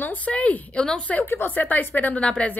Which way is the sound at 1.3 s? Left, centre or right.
Left.